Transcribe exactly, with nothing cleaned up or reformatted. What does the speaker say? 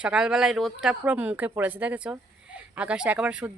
সকালবেলায় রোদটা পুরো মুখে পড়েছে, দেখেছো? আকাশে একেবারে সূর্য।